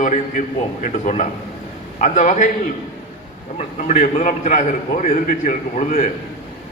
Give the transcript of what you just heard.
வரையும் தீர்ப்போம் என்று சொன்னார். அந்த வகையில் நம்முடைய முதலமைச்சராக இருப்பவர் எதிர்க்கட்சியில் இருக்கும் பொழுது.